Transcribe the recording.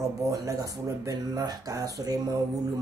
Bɔ nafolo bɛ n na k'a sɔrɔ i ma wulu.